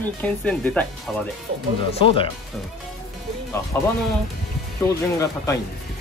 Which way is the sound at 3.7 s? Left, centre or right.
Centre.